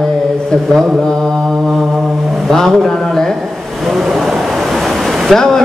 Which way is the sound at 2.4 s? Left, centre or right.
Centre.